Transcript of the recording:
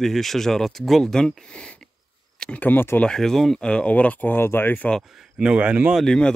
هذه شجرة جولدن كما تلاحظون أوراقها ضعيفة نوعا ما. لماذا؟